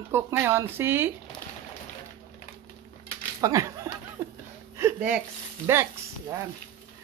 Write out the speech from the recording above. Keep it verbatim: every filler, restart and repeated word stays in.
Cook ngayon si Pang Bex. Bex. Yan.